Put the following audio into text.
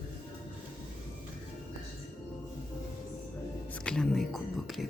Скляний кубок.